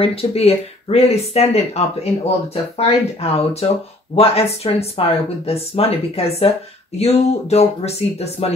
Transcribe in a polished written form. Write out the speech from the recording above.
To be really standing up in order to find out what has transpired with this money, because you don't receive this money.